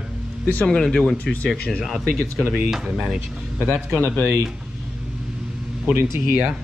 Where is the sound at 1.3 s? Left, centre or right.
Left.